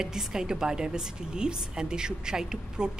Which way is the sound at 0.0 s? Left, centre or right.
Centre.